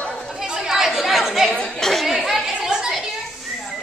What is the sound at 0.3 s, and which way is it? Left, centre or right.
Chatter, centre.